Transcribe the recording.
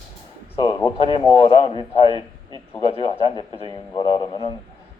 그래서 rotary mower랑 reel type 이 두 가지가 가장 대표적인 거라 그러면은.